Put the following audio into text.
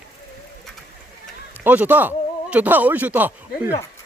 어, 좋다. 좋다. 어이, 좋다. 내리라.